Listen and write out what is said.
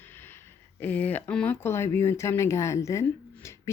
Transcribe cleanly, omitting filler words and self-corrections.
Ama kolay bir yöntemle geldim.